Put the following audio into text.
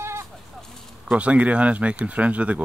Ghost and Greyhound is making friends with the ghost.